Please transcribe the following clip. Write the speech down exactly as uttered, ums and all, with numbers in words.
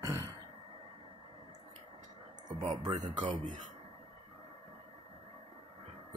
About breaking Kobe.